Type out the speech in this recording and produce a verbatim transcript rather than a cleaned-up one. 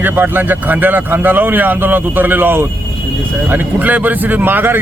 पाटलांच्या खांद्याला खांदा लावून या आंदोलनात उतरलेलो आहोत आणि कुठल्याही परिस्थितीत माघार.